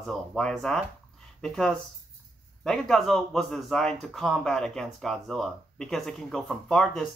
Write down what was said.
Why is that? Because Mechagodzilla was designed to combat against Godzilla because it can go from far distance.